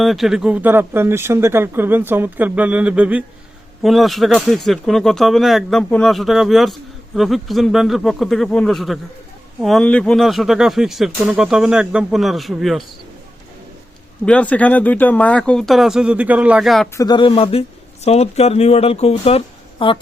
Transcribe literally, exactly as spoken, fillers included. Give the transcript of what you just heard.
Teddy কবুতর আপনারা নিঃসন্দেহে কালেক্ট করবেন। চমৎকার ব্লাড বেবি, পনেরোশো টাকা ফিক্সড, কোনো কথা হবে না, একদম পনেরোশো টাকা। ভিউয়ার্স, রফিক পিজন ব্র্যান্ডের পক্ষ থেকে পনেরোশো টাকা, অনলি পনেরোশো টাকা ফিক্সড, কোনো কথা হবে না, একদম পনেরোশো। ভিউয়ার্স ভিউয়ার্স এখানে দুইটা মায়া কবুতর আছে, যদি কারো লাগে, আট ফেদারের মাদি, চমৎকার নিউ আডাল কবুতর, আট।